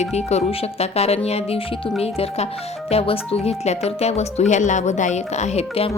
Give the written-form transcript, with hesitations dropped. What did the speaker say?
खरेदी करू शकता, कारण या दिवशी तुम्ही जर का त्या वस्तू घेतल्या तर त्या वस्तू ह्या लाभदायक आहेत. त्यामुळे.